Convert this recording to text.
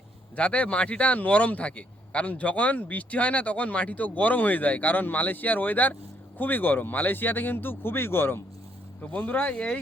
যাতে মাটিটা নরম থাকে। কারণ যখন বৃষ্টি হয় না তখন মাটি তো গরম হয়ে যায়, কারণ মালয়েশিয়ার ওয়েদার খুবই গরম, মালয়েশিয়াতে কিন্তু খুবই গরম। তো বন্ধুরা, এই